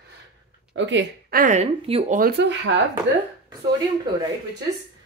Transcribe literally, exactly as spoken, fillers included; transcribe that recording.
Okay, and you also have the sodium chloride, which is